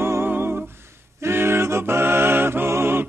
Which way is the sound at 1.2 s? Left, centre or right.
Right.